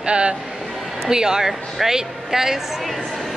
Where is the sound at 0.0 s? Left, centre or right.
Right.